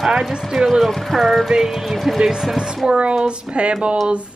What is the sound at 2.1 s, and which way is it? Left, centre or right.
Speech, centre.